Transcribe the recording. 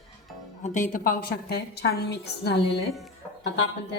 आता इथं पाहू शकताय, छान मिक्स झालेलं आहे. आता आपण त्या